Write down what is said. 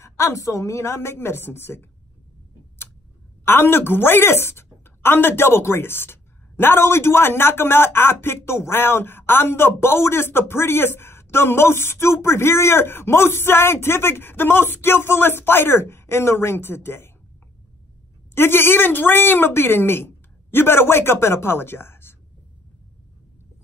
I'm so mean I make medicine sick. I'm the greatest. I'm the double greatest. Not only do I knock them out, I pick the round. I'm the boldest, the prettiest, the most superior, most scientific, the most skillfulest fighter in the ring today. If you even dream of beating me, you better wake up and apologize.